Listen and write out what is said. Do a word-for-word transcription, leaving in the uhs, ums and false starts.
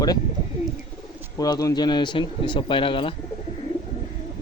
করে। পুরাতন জেনারেশন এসব পায়রা গালা।